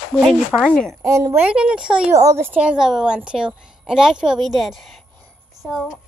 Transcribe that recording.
Where did you find it? And we're going to tell you all the stands that we went to, and that's what we did. So.